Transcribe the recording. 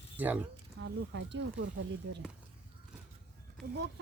আলু। আলু ফাইটে উপর ফেলি ধরে।